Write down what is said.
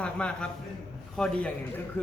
ากมากครับ ข้อดีอย่างหนึ่งก็คือ